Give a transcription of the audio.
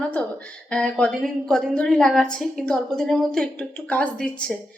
তো কদিন কদিন ধরেই লাগাচ্ছি, কিন্তু অল্প দিনের মধ্যে একটু একটু কাজ দিচ্ছে।